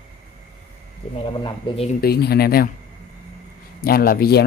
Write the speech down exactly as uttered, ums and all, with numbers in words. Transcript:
Chuyện này là mình làm đường dây trung tuyến này anh em thấy không? Nha, là video.